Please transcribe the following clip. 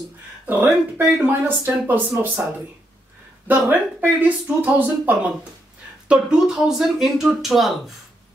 Rent paid minus 10% of salary. The rent paid is 2000 per month. So 2000 into 12.